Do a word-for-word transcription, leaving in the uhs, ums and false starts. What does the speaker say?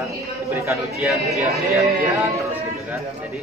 Diberikan ujian, ujian, ujian, ujian terus gitu kan. Jadi.